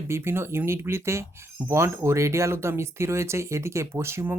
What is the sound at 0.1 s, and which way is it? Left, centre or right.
Speech, right.